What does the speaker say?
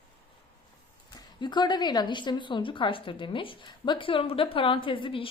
Yukarıda verilen işlemin sonucu kaçtır demiş. Bakıyorum burada parantezli bir